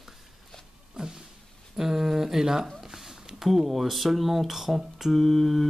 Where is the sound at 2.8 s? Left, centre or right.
Centre.